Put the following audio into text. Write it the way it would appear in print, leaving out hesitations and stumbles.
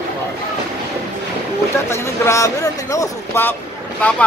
Pucha, tangina, grabe rin. Tingnan mo, papa.